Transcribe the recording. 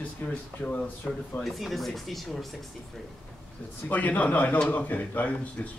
Just curious, Joel, certified It's either rate. 62 or 63. So it's Oh, yeah, no, I know, okay, it's